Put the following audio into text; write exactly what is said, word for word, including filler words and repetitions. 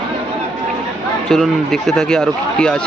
চলুন দেখতে থাকি আরও কী কী আছে।